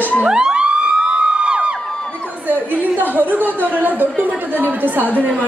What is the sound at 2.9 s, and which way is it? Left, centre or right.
Speech, right.